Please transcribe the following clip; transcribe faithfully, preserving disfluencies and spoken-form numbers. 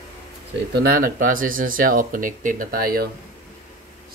So ito na, nag-process na siya o connected na tayo.